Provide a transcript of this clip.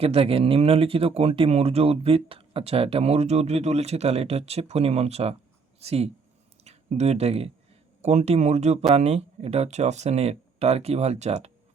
দেখে নিম্নলিখিত কোনটি মরুজ উদ্ভিদ? আচ্ছা, এটা মরুজ উদ্ভিদ বলেছে, তাহলে এটা হচ্ছে ফণিমনসা, সি। দুইয়ের দাগে কোনটি মরুজ প্রাণী? এটা হচ্ছে option A, turkey vulture.